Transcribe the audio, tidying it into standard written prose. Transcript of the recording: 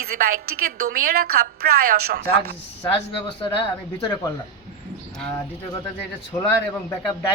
Easy বাইকটিকে দমিয়ে রাখা প্রায় অসম্ভব। চার্জ ব্যবস্থাটা আমি ভিতরে করলাম। আর দ্বিতীয় কথা যে এটা সোলার এবং ব্যাকআপ।